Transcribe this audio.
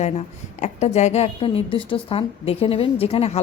না। একটা জায়গা, একটা নির্দিষ্ট স্থান দেখে নেবেন যেখানে।